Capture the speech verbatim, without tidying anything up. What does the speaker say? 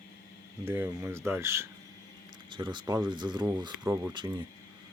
Дивимось далі. Чи розпалить за другу спробу, чи ні.